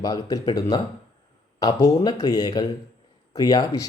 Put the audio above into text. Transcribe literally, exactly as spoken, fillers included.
വിഭാഗത്തിൽപ്പെടുന്ന അപൂർണ ക്രിയകൾ ക്രിയാവിശേഷ.